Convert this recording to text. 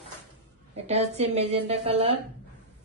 এটা হচ্ছে magenta colour.